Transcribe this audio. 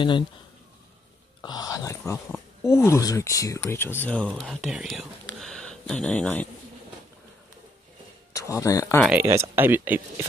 Oh, I like Ralph Lauren. Ooh, those are cute. Rachel Zoe, how dare you? $9.99. $12.99. All right, you guys. If